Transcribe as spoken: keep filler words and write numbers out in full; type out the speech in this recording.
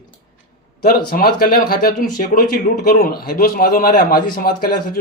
तर समाज कल्याण खात्यातून शेकडोची लूट करून हैदोस माजवणाऱ्या माजी समाज कल्याण सचिव.